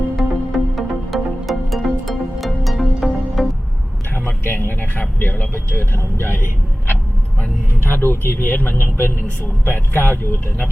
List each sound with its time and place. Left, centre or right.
0.2 s music: centre
4.4 s vehicle: left
7.9 s speech: left